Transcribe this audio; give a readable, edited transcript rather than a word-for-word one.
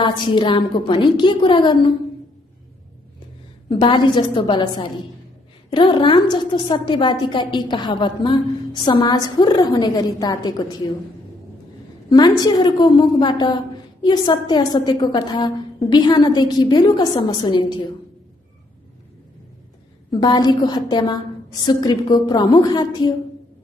पछि रामको पनि के कुरा गर्नु? बाली जस्तो बलशाली र राम जस्तो सत्यवादीका यी कहावतमा समाज हुर्र हुने गरी तातेको थियो। मान्छेहरूको मुखबाट यो सत्य असत्यको कथा बिहानदेखि बेलुकासम्म सुनिन्थ्यो। बालीको हत्यामा सुग्रीवको प्रमुख हात थियो।